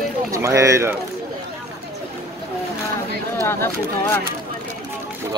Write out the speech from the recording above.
怎么黑黑的？对啊，那骨头啊。骨头。